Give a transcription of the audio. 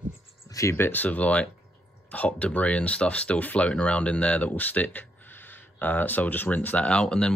A few bits of like hop debris and stuff still floating around in there that will stick. So we'll just rinse that out and then